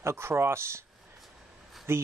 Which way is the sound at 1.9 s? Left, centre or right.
Right.